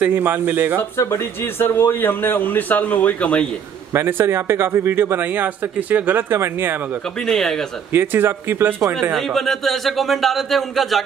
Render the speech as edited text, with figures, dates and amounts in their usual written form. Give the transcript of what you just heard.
से ही माल मिलेगा। सबसे बड़ी चीज सर वो ही हमने 19 साल में वही कमाई है। मैंने सर यहाँ पे काफी वीडियो बनाई है, आज तक किसी का गलत कमेंट नहीं आया, मगर कभी नहीं आएगा सर। ये चीज आपकी प्लस पॉइंट है। नहीं बने तो ऐसे कमेंट आ रहे थे उनका।